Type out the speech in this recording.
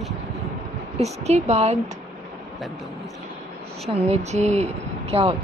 इसके बाद संगत जी क्या होता।